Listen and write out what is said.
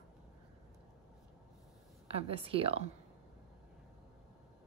of this heel.